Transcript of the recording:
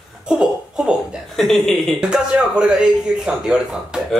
ほぼほぼみたいな。昔はこれが永久機関って言われてたんだって。